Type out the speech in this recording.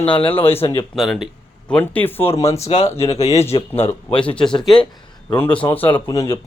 4 నెలల వయసు అని చెప్తున్నారండి. 24 మంత్స్గా దీని యొక్క ఏజ్ చెప్తున్నారు. వయసు వచ్చేసరికి 2 సంవత్సరాల పుంజని చెప్తున్నారు.